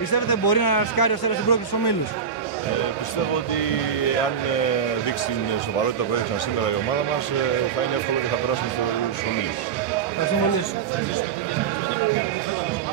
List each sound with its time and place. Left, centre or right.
0.1 s a man's voice: left